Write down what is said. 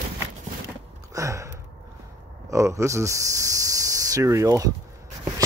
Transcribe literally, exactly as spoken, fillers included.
Oh, this is cereal.